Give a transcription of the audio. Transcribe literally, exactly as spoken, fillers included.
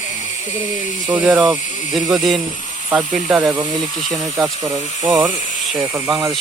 Saudi আরব দীর্ঘদিন pipe filter এবং ইলেকট্রিশিয়ানের কাজ করার পর সে এখন বাংলাদেশ।